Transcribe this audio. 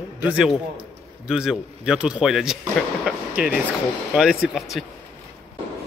2-0. 2-0. Bientôt 3, il a dit. Quel escroc. Allez, c'est parti.